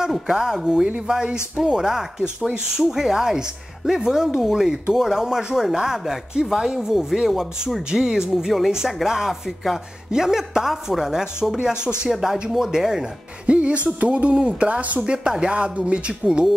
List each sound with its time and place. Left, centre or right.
0.3 s a woman's voice: centre
13.5 s speech: right
13.9 s speech: right
15.0 s a woman's voice: centre